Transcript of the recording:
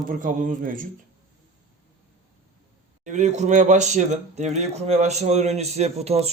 Jumper kablomuz mevcut. Devreyi kurmaya başlayalım. Devreyi kurmaya başlamadan önce size potansiyel